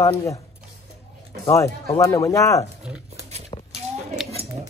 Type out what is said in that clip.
Ăn kìa. Rồi, không ăn được nữa nha.